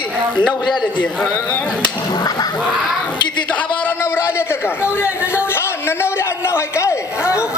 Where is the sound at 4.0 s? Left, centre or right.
Left.